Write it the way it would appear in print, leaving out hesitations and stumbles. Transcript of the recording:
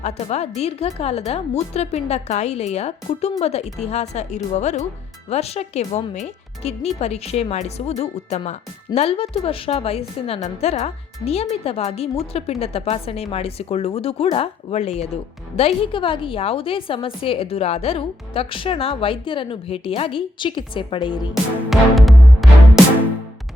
ಅಥವಾ ದೀರ್ಘಕಾಲದ ಮೂತ್ರಪಿಂಡ ಕಾಯಿಲೆಯ ಕುಟುಂಬದ ಇತಿಹಾಸ ಇರುವವರು ವರ್ಷಕ್ಕೆ ಒಮ್ಮೆ ಕಿಡ್ನಿ ಪರೀಕ್ಷೆ ಮಾಡಿಸುವುದು ಉತ್ತಮ. 40 ವರ್ಷ ವಯಸ್ಸಿನ ನಂತರ ನಿಯಮಿತವಾಗಿ ಮೂತ್ರಪಿಂಡ ತಪಾಸಣೆ ಮಾಡಿಸಿಕೊಳ್ಳುವುದು ಕೂಡ ಒಳ್ಳೆಯದು. ದೈಹಿಕವಾಗಿ ಯಾವುದೇ ಸಮಸ್ಯೆ ಎದುರಾದರೂ ತಕ್ಷಣ ವೈದ್ಯರನ್ನು ಭೇಟಿಯಾಗಿ ಚಿಕಿತ್ಸೆ ಪಡೆಯಿರಿ.